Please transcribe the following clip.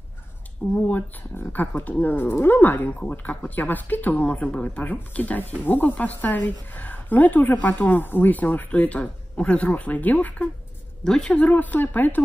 Вот, как вот, ну, маленькую, вот как вот я воспитывала, можно было и по жопке дать, и в угол поставить. Но это уже потом выяснилось, что это уже взрослая девушка, дочь взрослая, поэтому.